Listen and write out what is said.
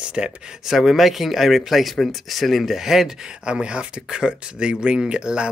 Step. So we're making a replacement cylinder head and we have to cut the ring.